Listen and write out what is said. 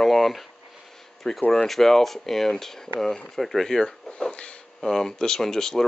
Marelon 3/4 inch valve, and in fact right here, this one just